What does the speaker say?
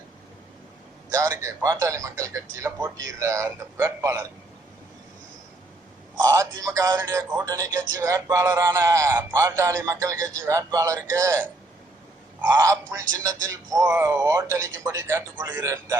யாருக்கு? பாட்டாளி மக்கள் கட்சியில போட்டியிடுற அந்த வேட்பாளர், அதிமுகவினுடைய கூட்டணி கட்சி வேட்பாளரான பாட்டாளி மக்கள் கட்சி வேட்பாளருக்கு ஆப்பிள் சின்னத்தில் ஓட்டளிக்கும்படி கேட்டுக்கொள்கிறேன்.